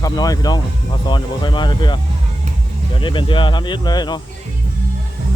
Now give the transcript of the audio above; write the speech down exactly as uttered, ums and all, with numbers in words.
คำน้อยพี่น้องมาซอนบ่เคยมาจักเทื่อ เดี๋ยวนี้เป็นเทื่อทำอิฐเลยเนาะ.